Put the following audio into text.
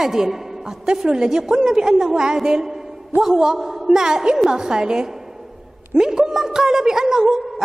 عادل، الطفل الذي قلنا بأنه عادل وهو مع إما خاله. منكم من قال بأنه.